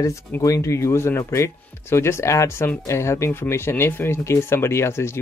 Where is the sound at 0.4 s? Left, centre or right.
Left.